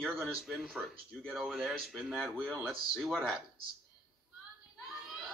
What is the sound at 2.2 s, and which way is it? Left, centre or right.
Speech, right.